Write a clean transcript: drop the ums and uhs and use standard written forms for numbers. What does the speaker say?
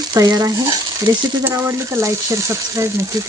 तयार आहे. रेसिपी जर आवडली तर like, share, subscribe नक्की.